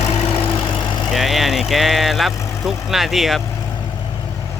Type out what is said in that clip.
เสียแอร์นี่แกรับทุกหน้าที่ครับ